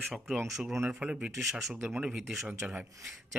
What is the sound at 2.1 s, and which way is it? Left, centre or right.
Speech, centre.